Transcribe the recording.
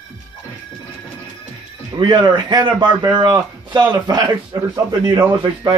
We got our Hanna-Barbera sound effects, or something you'd almost expect.